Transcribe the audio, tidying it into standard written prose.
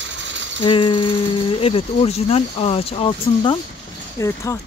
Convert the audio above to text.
Evet, orijinal ağaç altından tahta.